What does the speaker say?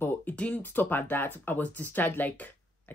But it didn't stop at that. I was discharged like I